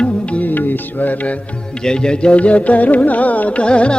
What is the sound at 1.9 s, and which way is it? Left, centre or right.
Music, centre.